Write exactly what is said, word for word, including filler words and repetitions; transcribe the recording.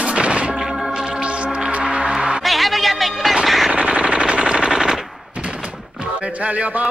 They haven't yet been. I tell you about.